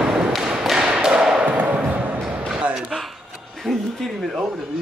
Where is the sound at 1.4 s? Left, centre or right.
Right.